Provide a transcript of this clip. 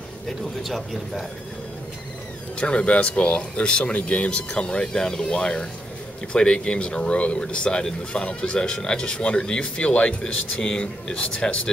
They do a good job getting back. Tournament basketball, there's so many games that come right down to the wire. You played 8 games in a row that were decided in the final possession. I just wonder, do you feel like this team is tested?